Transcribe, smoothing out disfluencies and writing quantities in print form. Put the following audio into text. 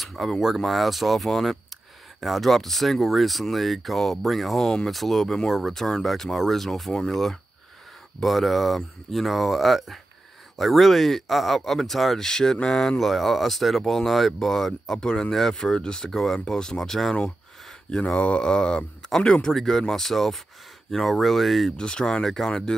I've been working my ass off on it. And I dropped a single recently called Bring It Home. It's a little bit more of a return back to my original formula. But, you know, I've been tired of shit, man. Like, I stayed up all night, but I put in the effort just to go ahead and post to my channel. You know, I'm doing pretty good myself. You know, really just trying to kind of do